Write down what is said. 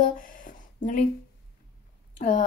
Нали,